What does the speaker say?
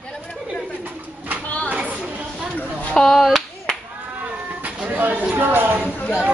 Pause.